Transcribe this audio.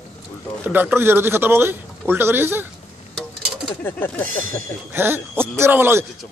तो डॉक्टर की जरूरत ही खत्म हो गई। उल्टा करिए इसे। हैं? और तेरा भला हो जाए।